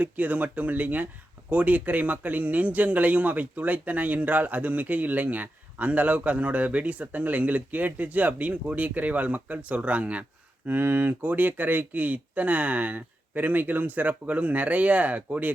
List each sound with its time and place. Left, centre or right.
0.0 s a man's voice: right
10.7 s a man's voice: right